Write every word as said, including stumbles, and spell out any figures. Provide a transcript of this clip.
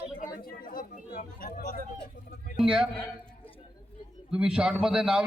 घ्या तुम्ही शॉर्ट मध्ये नाव.